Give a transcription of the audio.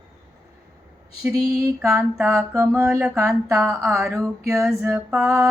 श्रीकांता कमलकांता आरोग्य जपा.